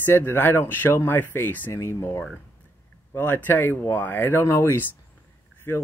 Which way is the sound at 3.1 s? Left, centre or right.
Left.